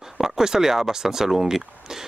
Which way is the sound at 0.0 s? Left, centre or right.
Centre.